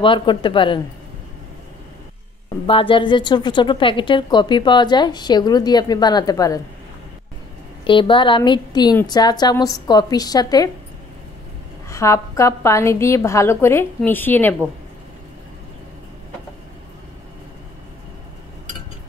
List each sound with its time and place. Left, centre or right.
0.0 s speech: left
2.6 s a woman's voice: left
7.8 s a woman's voice: left
11.9 s a woman's voice: centre